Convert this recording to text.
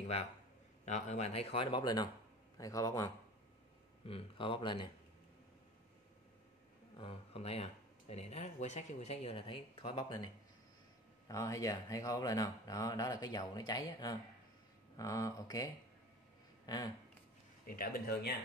Vào. Đó, các bạn thấy khói nó bốc lên không? Thấy khói bốc không? Ừ, khói bốc lên nè. Không thấy à? Đây nè, đó, quay sát vô là thấy khói bốc lên nè. Đó, thấy giờ thấy khói bốc lên không? Đó, đó là cái dầu nó cháy á. Đó, ok. Điện trở bình thường nha.